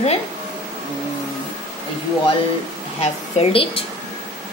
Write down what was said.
You all have filled it.